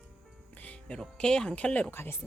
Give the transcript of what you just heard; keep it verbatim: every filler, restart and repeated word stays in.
이렇게 한 켤레로 가겠습니다.